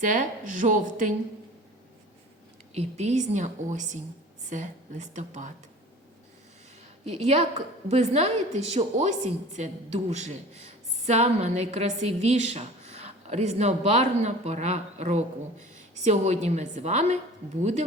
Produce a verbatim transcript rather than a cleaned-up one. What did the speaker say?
Це жовтень. І пізня осінь — це листопад. Як ви знаєте, що осінь — це дуже сама найкрасивіша різнобарвна пора року. Сьогодні ми з вами будемо.